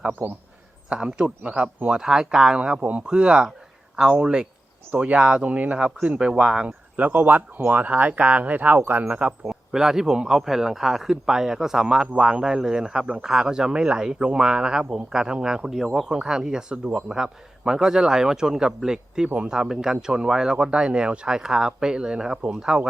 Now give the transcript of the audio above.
ครับผม3จุดนะครับ หัวท้ายกลางนะครับ ผมเพื่อเอาเหล็กตัวยาวตรงนี้นะครับ ขึ้นไปวาง แล้วก็วัดหัวท้ายกลางให้เท่ากันนะครับ ผมเวลาที่ผมเอาแผ่นหลังคาขึ้นไปก็สามารถวางได้เลยนะครับ หลังคาก็จะไม่ไหลลงมานะครับ ผมการทำงานคนเดียวก็ค่อนข้างที่จะสะดวกนะครับ มันก็จะไหลมาชนกับเหล็กที่ผมทำเป็นการชนไว้ แล้วก็ได้แนวชายคาเป๊ะเลยนะครับ ผมเท่ากัน